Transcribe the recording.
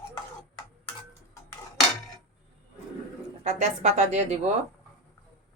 একটা তেজপাতা দিয়ে দিব।